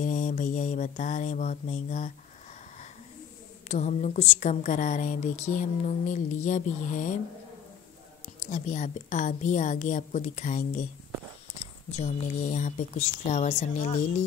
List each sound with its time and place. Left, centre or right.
0.0 s a woman's voice: left
3.6 s a woman's voice: left
8.5 s a woman's voice: left